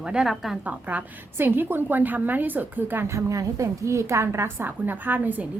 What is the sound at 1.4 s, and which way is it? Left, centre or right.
A woman's voice, right.